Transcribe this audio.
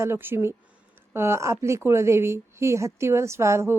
लक्ष्मी आपली कुळदेवी ही हत्तीवर स्वार.